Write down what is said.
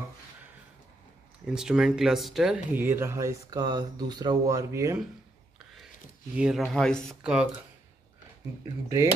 Instrument cluster, ये रहा इसका दूसरा ORVM, ये रहा इसका ब्रेक।